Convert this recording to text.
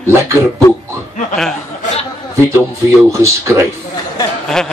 Lekker boek. Wie het hom vir jou geskryf?